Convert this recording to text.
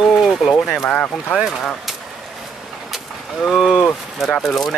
Ô, cái lỗ này mà không thấy mà. Ừ, nó ra từ lỗ này.